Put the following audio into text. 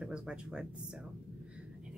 It was Wedgwood, so.